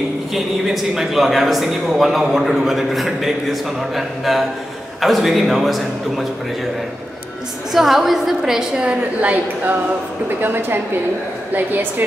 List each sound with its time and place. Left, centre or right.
0.3 s a man's voice: centre
7.7 s a man's voice: centre
9.2 s a woman's voice: right
10.4 s a woman's voice: right